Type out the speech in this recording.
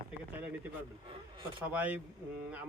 থেকে চাইলে নিতে পারবেন। তো সবাই।